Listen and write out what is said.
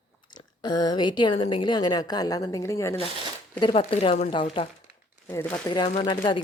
Wait ചെയ്യണമെന്നുണ്ടെങ്കിൽ അങ്ങനെ ആക്കാം. അല്ലാന്നുണ്ടെങ്കിൽ ഞാനിതാ ഇതൊരു 10 ഗ്രാം ഉണ്ടാവും കേട്ടോ. ഇത് 10 ഗ്രാം പറഞ്ഞാൽ ഇത് അധികം.